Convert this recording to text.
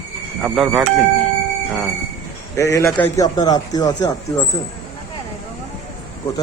আপনার ভাগ্নি? হ্যাঁ। এই এলাকায় কি আপনার আত্মীয় আছে? আত্মীয় আছে কোথায়?